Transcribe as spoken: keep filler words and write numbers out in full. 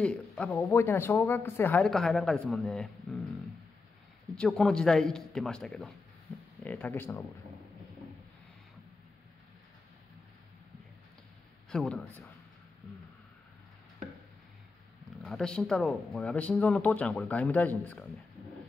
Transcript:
やっぱ覚えてない。小学生入るか入らんかですもんね。うん。一応この時代生きてましたけど。えー、竹下登。そういうことなんですよ。うん、安倍晋太郎、これ安倍晋三の父ちゃんはこれ外務大臣ですからね。